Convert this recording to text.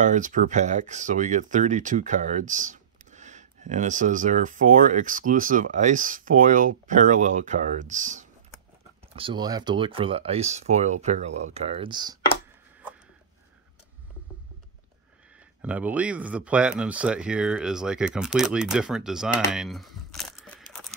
Cards per pack, so we get 32 cards. And it says there are 4 exclusive ice foil parallel cards. So we'll have to look for the ice foil parallel cards. And I believe the platinum set here is like a completely different design.